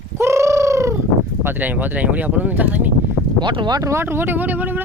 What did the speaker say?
பார்த்துட்டாங்க பார்த்துட்டாங்க. ஓடி அப்புறம் சாமி, water water water, ஓடி ஓடி ஓடி ஓடி.